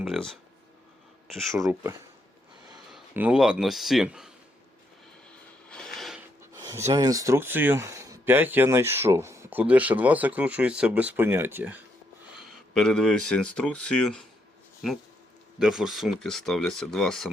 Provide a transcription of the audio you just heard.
Саморез. Чи шурупи. Ну ладно, 7. Взяв інструкцію. 5 я знайшов. Куди ще два закручуються, без поняття. Передивився інструкцію. Ну, де форсунки ставляться, два.